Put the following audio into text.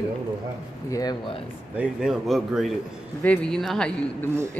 I don't know how. Yeah, it was. They have upgraded. Baby, you know how you the